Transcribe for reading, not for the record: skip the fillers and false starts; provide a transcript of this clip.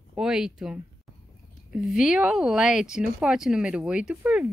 8. Violete no pote número 8 por